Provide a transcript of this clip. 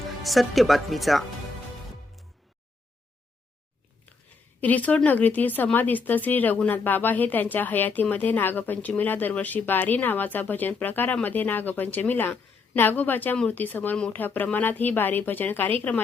सत्य बातमीचा. रिसोड नगरीतील समाधीस्थ श्री रघुनाथ बाबा हे त्यांच्या हयातीमध्ये नागपंचमीला दरवर्षी बारी नावाचा भजन प्रकारामध्ये नागपंचमीला नागोबाच्या मूर्तीसमोर मोठ्या प्रमाणात ही बारी भजन कार्यक्रमाचे.